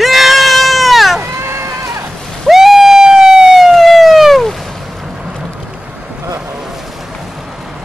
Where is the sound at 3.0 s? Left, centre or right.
Centre.